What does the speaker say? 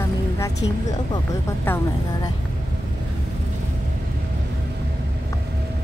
Mình ra chính giữa của cái con tàu này rồi đây.